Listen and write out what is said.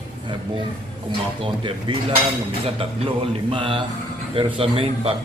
Kumakonti ang bilang, minsan tatlo, lima. Pero sa main pack,